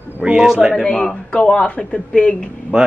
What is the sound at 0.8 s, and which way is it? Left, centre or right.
A woman's voice, centre.